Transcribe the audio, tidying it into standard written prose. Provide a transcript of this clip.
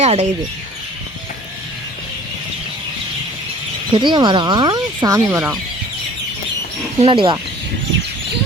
அடையுது. பெரிய மரம், சாமி மரம். முன்னாடி வா.